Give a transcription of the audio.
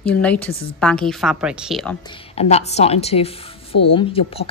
You'll notice this baggy fabric here, and that's starting to form your pocket.